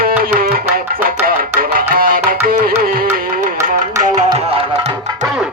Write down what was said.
పచ్చ కర్పూర ఆరతి మంగళహారతి.